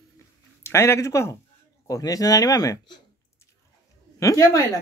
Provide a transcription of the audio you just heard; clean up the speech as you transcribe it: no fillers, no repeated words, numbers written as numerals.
କାହିଁ ରାଗିଛୁ କହ, କହିନେ ସିନା ଜାଣିବା ଆମେ। କିଏ ମାଇଲା?